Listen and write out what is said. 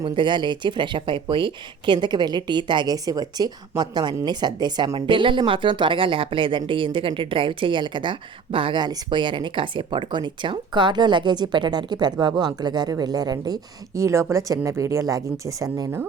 ముందుగా లేచి fresh up అయిపోయి కిందకి వెళ్ళి టీ తాగేసి వచ్చి మొత్తం అన్నీ సర్దేశామండి. పిల్లల్ని మాత్రం త్వరగా లేపలేదండి, ఎందుకంటే డ్రైవ్ చేయాలి కదా, బాగా అలసిపోయారని కాసేపు పడుకొని ఇచ్చాం. కార్లో లగేజీ పెట్టడానికి పెద్దబాబు అంకుల్ గారు వెళ్ళారండి. ఈ లోపల చిన్న వీడియో లాగించేశాను నేను.